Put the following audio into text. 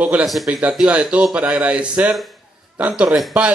Poco las expectativas de todos para agradecer tanto respaldo.